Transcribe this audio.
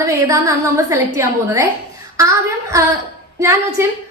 ഏതാന്നാണ് നമ്മൾ സെലക്ട് ചെയ്യാൻ പോകുന്നത്. ആദ്യം ഞാൻ വെച്ചാൽ.